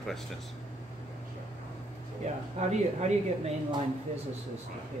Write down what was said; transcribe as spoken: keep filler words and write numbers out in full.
Questions? Yeah, how do you, how do you get mainline physicists to pay